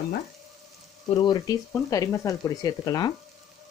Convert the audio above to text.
நம்ம ஒரு டீஸ்பூன் கறி மசால் பொடி சேர்த்துக்கலாம்.